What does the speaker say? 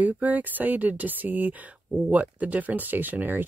Super excited to see what the different stationery